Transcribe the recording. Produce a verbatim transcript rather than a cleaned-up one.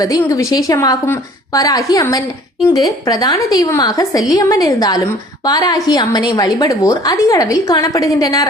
இங்கு விசேஷமாகும். வராகி அம்மன் இங்கு பிரதான தெய்வமாக செல்லியம்மன் இருந்தாலும் வாராகி அம்மனை வழிபடுவோர் அதிக அளவில் காணப்படுகின்றனர்.